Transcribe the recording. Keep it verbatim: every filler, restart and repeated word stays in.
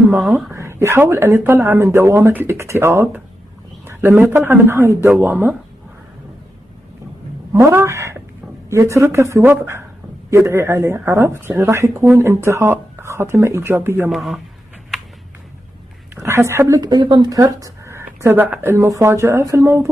معه، يحاول أن يطلعه من دوامة الاكتئاب. لما يطلعه من هاي الدوامة ما راح يتركه في وضع يدعي عليه، عرفت؟ يعني راح يكون انتهاء خاتمة إيجابية معه. راح أسحب لك أيضا كرت تبع المفاجأة في الموضوع.